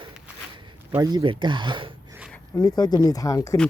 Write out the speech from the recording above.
121 ก้าว อันนี้ก็จะมีทางขึ้น